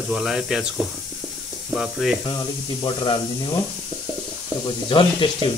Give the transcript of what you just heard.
झोलायो प्याजको, बाफ्रे। अलिकति बटर हालिदिने हो, त्यो पछि झन् टेस्टी हुन्छ।